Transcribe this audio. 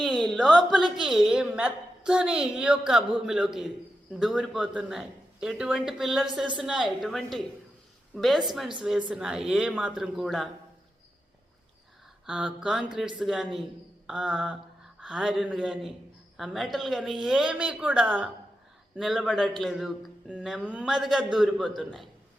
లోపలికి మెత్తని ఈ యొక్క భూమిలోకి దూరిపోతున్నాయి. ఎటువంటి పిల్లర్స్ వేసినా, ఎటువంటి బేస్మెంట్స్ వేసినా ఏ మాత్రం కూడా ఆ కాంక్రీట్స్ కానీ, ఆ ఐరన్ కానీ, ఆ మెటల్ కానీ ఏమీ కూడా నిలబడట్లేదు, నెమ్మదిగా దూరిపోతున్నాయి.